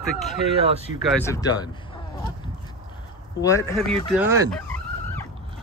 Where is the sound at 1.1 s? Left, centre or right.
Centre.